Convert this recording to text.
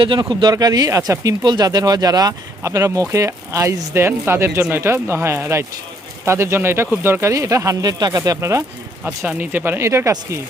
জন্য খুব দরকারি। আচ্ছা, পিম্পল যাদের হয়, যারা আপনারা মুখে আইস দেন তাদের জন্য এটা, হ্যাঁ রাইট, তাদের জন্য এটা খুব দরকারি। এটা 100 টাকাতে আপনারা আচ্ছা নিতে পারেন। এটার কাজ কি?